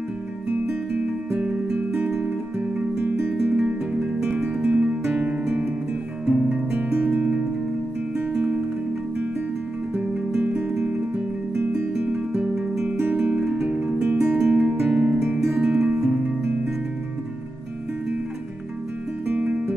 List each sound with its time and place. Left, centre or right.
0.5 s music: right; by 3.1 s centre
3.2 s music: right
3.5 s music: right
6.2 s guitar: right
7.1 s music: right
8.3 s music: right
10.4 s music: right
12.3 s music: centre
14.0 s music: right; by 16.2 s centre
19.2 s music: right